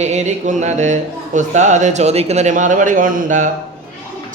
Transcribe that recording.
ഇരിക്കുന്നത് ഉസ്താദ് ചോദിക്കുന്നതിന് മറുപടി കൊണ്ട.